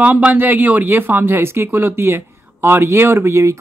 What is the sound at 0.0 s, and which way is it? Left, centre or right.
Speech, right.